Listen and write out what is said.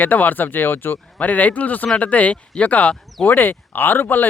అయితే వాట్సాప్ చేయవచ్చు. మరి రైతులు చూస్తున్నట్టయితే ఈ యొక్క కోడె 6 పళ్ళ.